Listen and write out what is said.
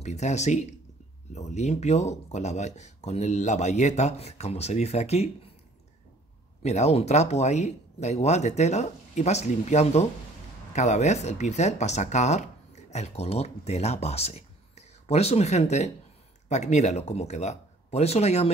Pincel así, lo limpio con la bayeta, como se dice aquí. Mira, un trapo ahí, da igual, de tela, y vas limpiando cada vez el pincel para sacar el color de la base. Por eso, mi gente, míralo cómo queda. Por eso la llamé.